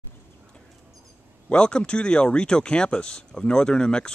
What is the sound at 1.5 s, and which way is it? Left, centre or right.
Speech, centre.